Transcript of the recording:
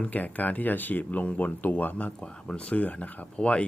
แก่การที่จะฉีดลงบนตัวมากกว่าบนเสื้อนะครับ เพราะว่าอีก